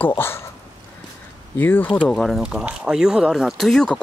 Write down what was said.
こ。遊歩道があるのか。あ、遊歩道あるな。というか、